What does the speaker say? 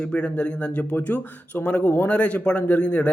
చేపించడం జరిగిందని చెప్పొచ్చు. సో మనకు ఓనరే చెప్పడం జరిగింది.